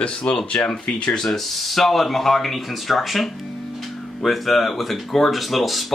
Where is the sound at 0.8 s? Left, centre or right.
Left.